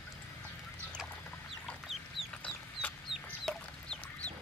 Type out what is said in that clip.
(no speech)